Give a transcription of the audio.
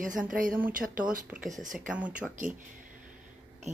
Han traído mucha tos porque se seca mucho aquí.